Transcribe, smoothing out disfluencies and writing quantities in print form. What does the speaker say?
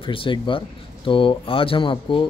फिर से एक बार। तो आज हम आपको